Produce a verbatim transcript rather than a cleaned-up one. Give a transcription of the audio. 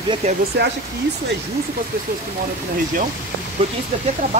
Aqui é, você acha que isso é justo para as pessoas que moram aqui na região? Porque isso daqui é trabalho.